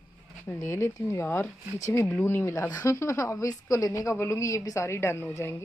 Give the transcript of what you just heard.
ले लेती हूँ यार, पीछे भी ब्लू नहीं मिला था। अब इसको लेने का बोलूँगी, ये भी सारी डन हो जाएंगी।